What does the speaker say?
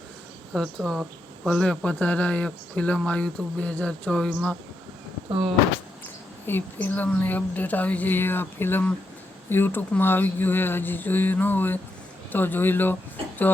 તો ભલે પધાર્યા એક ફિલ્મ આવ્યું હતું 2024માં, તો એ ફિલ્મની અપડેટ આવી ગઈ. આ ફિલ્મ યુટ્યુબમાં આવી ગયું છે, હજી જોયું ન હોય તો જોઈ લો. જો.